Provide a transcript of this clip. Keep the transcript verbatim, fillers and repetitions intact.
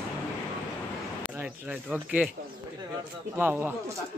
Right right okay, వా వా.